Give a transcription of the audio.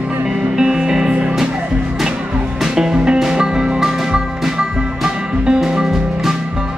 (no speech)